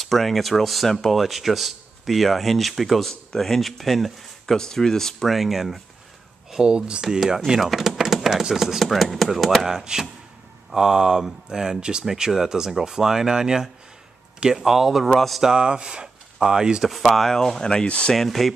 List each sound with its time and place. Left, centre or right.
0.0 s speech: centre
6.6 s speech: centre
15.4 s speech: centre
16.8 s speech: centre
17.8 s speech: left
18.1 s speech: centre